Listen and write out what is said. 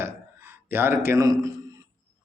யாருக்கேனும்.